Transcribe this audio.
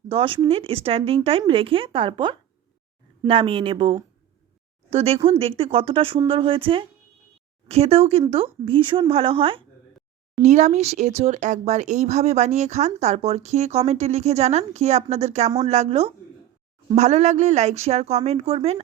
10 minute standing time রেখে তারপর নামিয়ে নেব। তো দেখুন দেখতে কতটা সুন্দর হয়েছে, খেতেও কিন্তু ভীষণ ভালো হয়। নিরামিষ এঁচোড় একবার এইভাবে বানিয়ে খান, তারপর খেয়ে কমেন্টে লিখে জানান খেয়ে আপনাদের কেমন লাগলো। ভালো লাগলে like, share, comment করবেন।